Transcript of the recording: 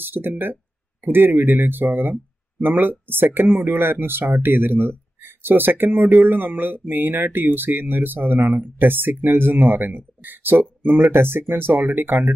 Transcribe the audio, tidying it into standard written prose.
സിസ്റ്റത്തിന്റെ പുതിയൊരു വീഡിയോയിലേക്ക് സ്വാഗതം. നമ്മൾ സെക്കൻഡ് മൊഡ്യൂളായിരുന്നു സ്റ്റാർട്ട് ചെയ്തിരുന്നത്. സോ സെക്കൻഡ് മൊഡ്യൂളിൽ നമ്മൾ മെയിനായിട്ട് യൂസ് ചെയ്യുന്ന ഒരു സാധനമാണ് ടെസ്റ്റ് സിഗ്നൽസ് എന്ന് പറയുന്നത്. സോ നമ്മൾ test signals already.